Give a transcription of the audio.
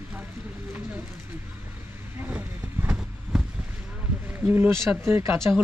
এগুলোর সাথে কাঁচা।